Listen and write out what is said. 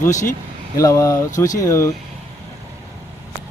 చూసి ఇలా చూసి.